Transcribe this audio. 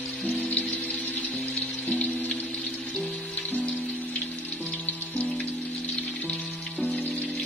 (no speech)